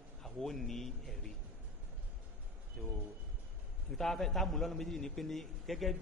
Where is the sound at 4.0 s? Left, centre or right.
Centre.